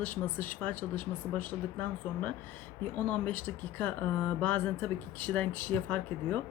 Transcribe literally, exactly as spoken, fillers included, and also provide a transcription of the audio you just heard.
Çalışması, şifa çalışması başladıktan sonra bir on on beş dakika, bazen tabii ki kişiden kişiye fark ediyor.